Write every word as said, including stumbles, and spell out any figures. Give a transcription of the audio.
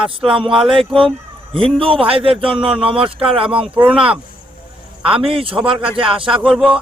আসসালামু আলাইকুম। হিন্দু ভাইদের জন্য নমস্কার এবং প্রণাম। আমি সবার কাছে আশা করব।